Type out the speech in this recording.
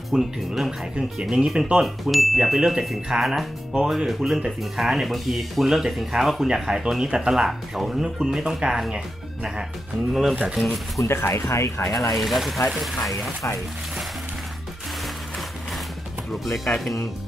คุณถึงเริ่มขายเครื่องเขียนอย่างนี้เป็นต้น คุณอย่าไปเริ่มจากสินค้านะ เพราะว่าถ้าเกิดคุณเริ่มจากสินค้าเนี่ยบางทีคุณเริ่มจากสินค้าว่าคุณอยากขายตัวนี้แต่ตลาดแถวนั้นคุณไม่ต้องการไงนะฮะคุณต้องเริ่มจากคุณจะขายใครขายอะไรแล้วสุดท้ายเป็นไข่ฮะไข่ สรุปเลยกลายเป็น